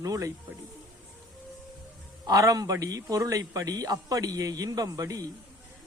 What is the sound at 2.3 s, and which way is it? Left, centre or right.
A man's voice, right.